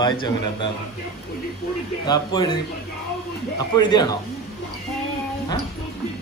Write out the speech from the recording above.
വായിച്ചോ അങ്ങനെ എന്താണ്? അപ്പു എഴുതിയാണോ?